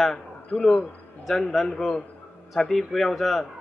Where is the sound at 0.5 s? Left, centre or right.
Left.